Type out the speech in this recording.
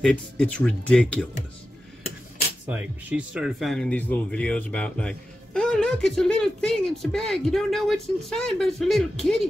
It's ridiculous. It's like she started finding these little videos about like, oh look, it's a little thing, it's a bag. You don't know what's inside, but it's a little kitty.